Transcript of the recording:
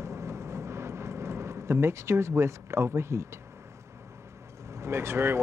The mixture is whisked over heat. Mix very well.